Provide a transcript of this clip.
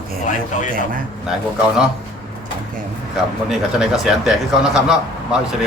แก่มากของแก่มาก หลายกว่าเก่าเนาะ ของแก่มาก ครับวันนี้ก็จะในกระแสแตกคือเก่านะครับเนาะมาอิสราเอล